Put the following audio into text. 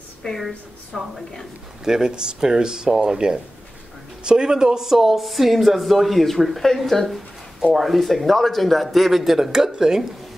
Spares Saul again. David spares Saul again. So even though Saul seems as though he is repentant, or at least acknowledging that David did a good thing,